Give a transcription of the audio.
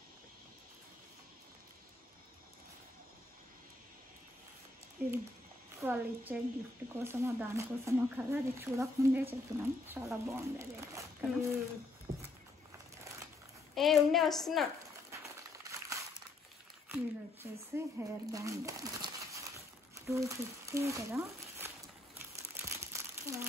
ఇది వాళ్ళు ఇచ్చే గిఫ్ట్ కోసమో దానికోసమో కదా, అది చూడకముందే చెప్తున్నాం. చాలా బాగుంది అది కదా. ఏ ఉండే వస్తున్నా. ఇది వచ్చేసి హెయిర్ బ్యాండ్ 250 కదా.